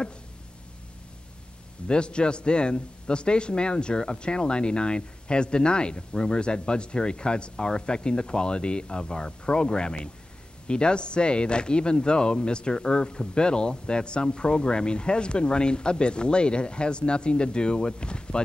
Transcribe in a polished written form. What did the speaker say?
This just in, the station manager of Channel 99 has denied rumors that budgetary cuts are affecting the quality of our programming. He does say that even though Mr. Irv Kabittle, that some programming has been running a bit late, it has nothing to do with